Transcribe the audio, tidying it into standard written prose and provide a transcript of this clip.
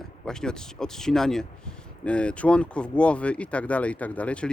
Właśnie odcinanie członków głowy i tak dalej, i tak dalej. Czyli